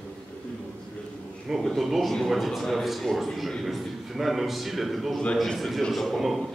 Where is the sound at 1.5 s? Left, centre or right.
Centre.